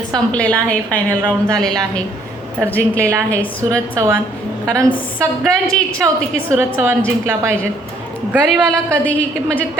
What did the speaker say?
संपलेला आहे, final round झालेला आहे. तर जिंकलेला आहे सूरज चव्हाण, कारण सगळ्यांची इच्छा होती की सूरज चव्हाण जिंकला पाहिजे. गरीबाला कधीही की म्हणजे.